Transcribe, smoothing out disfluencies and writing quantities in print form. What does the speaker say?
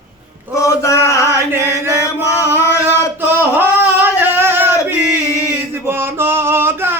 তো জানে রে ময়ত হয়ে বীজ বনগা।